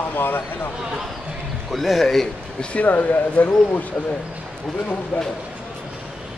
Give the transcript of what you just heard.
ما رايحينها كلها. كلها إيه؟ السينا جنوب وشمال وبينهم بلد.